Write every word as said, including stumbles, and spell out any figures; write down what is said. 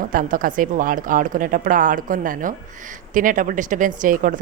తనతో కాసేపు వాడు ఆడుకునేటప్పుడు ఆడుకున్నాను. తినేటప్పుడు డిస్టర్బెన్స్ చేయకూడదు.